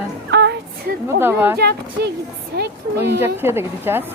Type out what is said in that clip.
Artık Bu da var. Oyuncakçıya gitsek mi? Oyuncakçıya da gideceğiz.